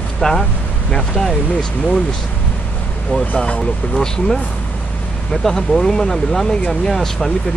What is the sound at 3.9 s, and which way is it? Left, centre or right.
Speech, centre.